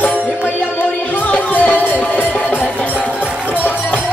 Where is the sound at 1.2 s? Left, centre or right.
Left.